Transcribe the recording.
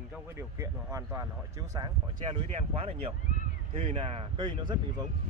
Trong cái điều kiện mà hoàn toàn họ chiếu sáng, họ che lưới đen quá là nhiều thì là cây nó rất bị vống.